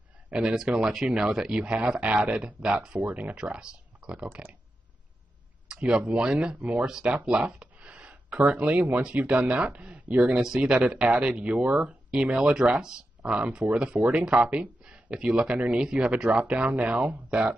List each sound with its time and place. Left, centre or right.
0.4 s speech: centre
1.6 s speech: right
3.0 s speech: right
3.3 s speech: centre
4.3 s speech: right
5.7 s speech: centre
6.5 s speech: right
6.9 s speech: centre
11.0 s speech: right
12.1 s speech: centre
14.9 s a sound: centre
15.2 s speech: centre